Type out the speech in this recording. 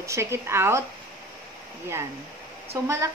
Check it out. Yan. So, malaki.